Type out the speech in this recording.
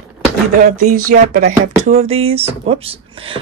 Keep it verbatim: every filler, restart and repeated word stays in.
either of these yet, but I have two of these. Whoops.